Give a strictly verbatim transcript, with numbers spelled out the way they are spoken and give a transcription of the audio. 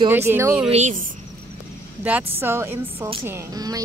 There's no rizz. That's so insulting. Oh my.